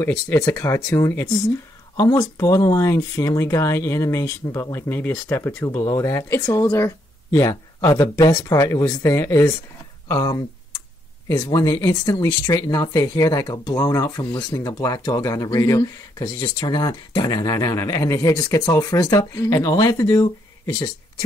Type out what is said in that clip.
It's a cartoon. It's almost borderline Family Guy animation, but like maybe a step or two below that. It's older. Yeah. The best part it was there is when they instantly straighten out their hair that got blown out from listening to Black Dog on the radio, because you just turn it on, dun, dun, dun, dun, and the hair just gets all frizzed up, and all I have to do is just